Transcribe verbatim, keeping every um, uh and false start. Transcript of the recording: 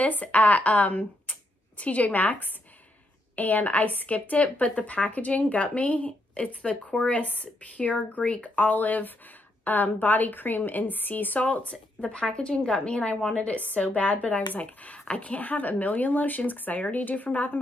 This at um, T J Maxx, and I skipped it, but the packaging got me. It's the Korres Pure Greek Olive um, Body Cream in Sea Salt. The packaging got me, and I wanted it so bad, but I was like, I can't have a million lotions because I already do from Bath and